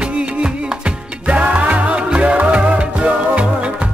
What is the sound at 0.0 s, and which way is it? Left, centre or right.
Music, right.